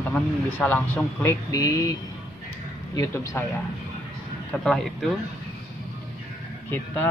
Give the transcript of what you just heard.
Teman-teman bisa langsung klik di YouTube saya. Setelah itu kita